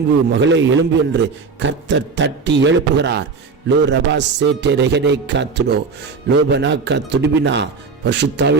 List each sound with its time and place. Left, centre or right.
0.3 s a man's voice: right